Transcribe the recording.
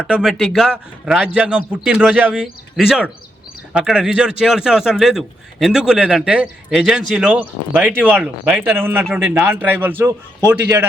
ఆటోమేటిక్గా రాజ్యాంగం పుట్టినరోజే అవి రిజర్వ్డ్. అక్కడ రిజర్వ్ చేయాల్సిన అవసరం లేదు. ఎందుకు లేదంటే ఏజెన్సీలో బయటి వాళ్ళు, బయట ఉన్నటువంటి నాన్ ట్రైబల్స్ పోటీ చేయడానికి.